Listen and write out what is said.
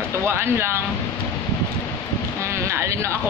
Katuwaan lang. Naalin na ako.